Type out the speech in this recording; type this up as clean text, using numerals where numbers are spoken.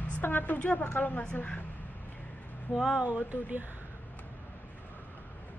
6:30 apa kalau nggak salah. Wow, tuh dia.